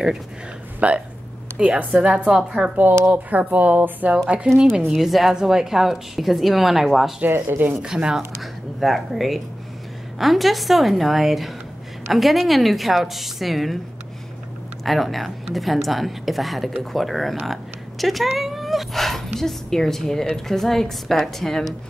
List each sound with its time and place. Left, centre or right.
0.7 s a woman's voice: right
3.1 s speech: right
4.3 s a woman's voice: right
4.8 s speech: centre
7.2 s speech: right
7.7 s speech: centre
8.4 s speech: centre
14.9 s speech: centre